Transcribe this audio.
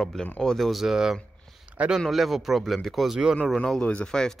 Problem, or there was a, I don't know, level problem, because we all know Ronaldo is a five.